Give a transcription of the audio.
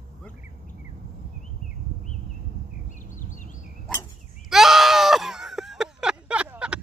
No!